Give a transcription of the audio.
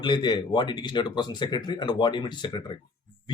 అయితే ward education data processing secretary and ward unit secretary.